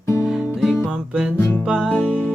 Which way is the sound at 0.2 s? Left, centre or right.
Centre.